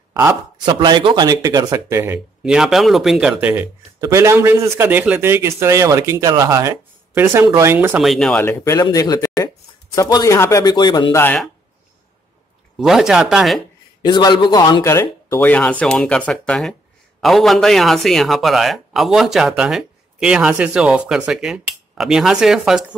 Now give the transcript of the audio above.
आप सप्लाई को कनेक्ट कर सकते हैं। यहाँ पे हम लूपिंग करते हैं। तो पहले हम फ्रेंड्स इसका देख लेते हैं किस तरह यह वर्किंग कर रहा है, फिर से हम ड्राइंग में समझने वाले हैं। पहले हम देख लेते हैं, सपोज यहाँ पे अभी कोई बंदा आया, वह चाहता है इस बल्ब को ऑन करे तो वह यहाँ से ऑन कर सकता है। अब वो बंदा यहाँ से यहाँ पर आया, अब वह चाहता है कि यहाँ से इसे ऑफ कर सके। अब यहाँ से फर्स्ट